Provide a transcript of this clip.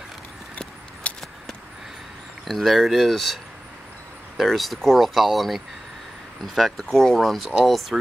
And there it is. There's the coral colony. In fact, the coral runs all through.